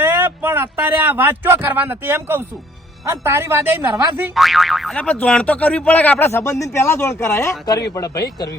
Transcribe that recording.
પણ અત્યારે આ વાત ચો કરવા નથી એમ કઉ છું. અને તારી વાત એ નરવાથી. અરે પણ જોણ તો કરવી પડે કે આપણા સંબંધી પેલા જોણ કરાય, હે? કરવી પડે ભાઈ, કરવી.